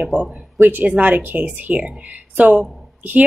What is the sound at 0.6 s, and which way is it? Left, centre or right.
A woman's voice, right.